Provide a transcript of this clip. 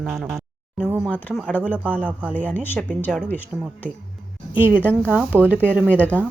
నువ్వు మాత్రం అడవుల పాలవ్వాలి అని శపించాడు విష్ణుమూర్తి. ఈ విధంగా పోలిపేరు మీదుగా.